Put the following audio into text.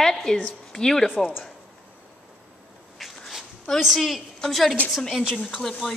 That is beautiful. Let me see. I'm trying to get some engine clip.